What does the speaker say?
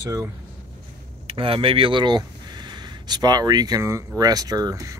So maybe a little spot where you can rest or